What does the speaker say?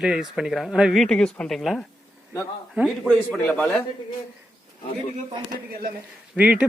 Use பண்ணிக்கிறாங்க. ஆனால் வீட்டுக்கு யூஸ் பண்ணுறீங்களா? வீட்டுக்கு கூட யூஸ் பண்ணிக்கலாம் பால். வீட்டு.